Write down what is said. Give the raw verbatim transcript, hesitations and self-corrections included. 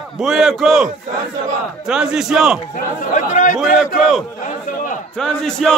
Buye ko transition, Buye ko transition.